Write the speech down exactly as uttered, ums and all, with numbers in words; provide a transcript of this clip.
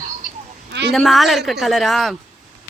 இந்த மேலே இருக்கிற கலரா?